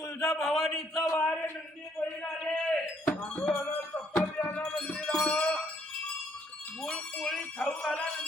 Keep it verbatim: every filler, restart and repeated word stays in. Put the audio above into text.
तुळजा भवानीचा वारे, नंदी बैल आले. तांदूळ आणा, चपाती आणा नंदीला. गुळ पोळी खाऊ घाला.